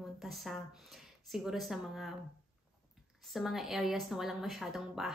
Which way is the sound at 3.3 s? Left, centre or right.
Centre.